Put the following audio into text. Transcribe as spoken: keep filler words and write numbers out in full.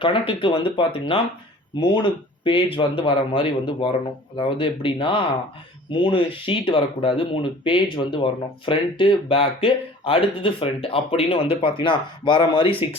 கணக்குக்கு வந்து பார்த்திங்கன்னா மூணு பேஜ் வந்து வர மாதிரி வந்து வரணும். அதாவது எப்படின்னா மூணு ஷீட் வரக்கூடாது, மூணு பேஜ் வந்து வரணும். ஃப்ரண்ட்டு, பேக்கு, அடுத்தது ஃப்ரண்ட் அப்படின்னு வந்து பார்த்தீங்கன்னா வர மாதிரி சிக்ஸ்.